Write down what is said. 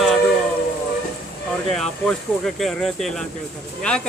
ಅದು ಅವ್ರಿಗೆ ಆ ಪೋಸ್ಟ್ಗೆ ಹೋಗೋಕ್ಕೆ ಅರ್ಹತೆ ಇಲ್ಲ ಅಂತ ಹೇಳ್ತಾರೆ. ಯಾಕೆ?